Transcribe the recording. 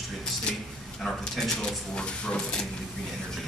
Of the state and our potential for growth in the green energy.